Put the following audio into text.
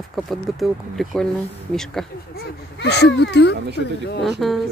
Под бутылку прикольная. Мишка. Еще бутылка? Ага.